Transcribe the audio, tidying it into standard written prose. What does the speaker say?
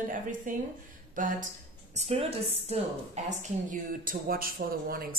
And everything, but Spirit is still asking you to watch for the warning.